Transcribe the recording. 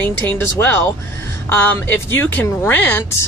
Maintained as well. If you can rent